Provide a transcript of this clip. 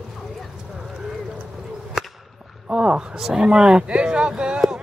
Oh, same way.